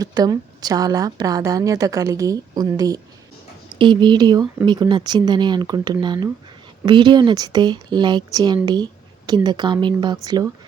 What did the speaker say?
ముహూర్తం చాలా ప్రాధాన్యత కలిగి ఉంది. ఈ వీడియో మీకు నచ్చిందని అనుకుంటున్నాను. వీడియో నచ్చితే లైక్ చేయండి. కింద కామెంట్ బాక్స్లో.